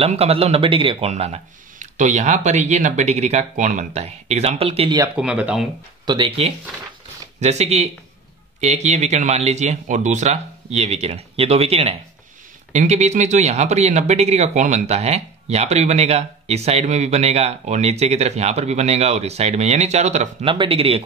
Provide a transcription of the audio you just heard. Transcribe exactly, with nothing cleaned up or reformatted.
लंब का मतलब नब्बे डिग्री का कोण बनाना। तो यहाँ पर ये नब्बे डिग्री का कोण बनता है। एग्जाम्पल के लिए आपको मैं बताऊं तो देखिए, जैसे कि एक ये विकिरण मान लीजिए और दूसरा ये विकिरण, ये दो विकिरण है, इनके बीच में जो यहाँ पर ये नब्बे डिग्री का कोण बनता है, यहाँ पर भी बनेगा, इस साइड में भी बनेगा और नीचे की तरफ यहाँ पर भी बनेगा और इस साइड में, यानी चारों तरफ नब्बे डिग्री का।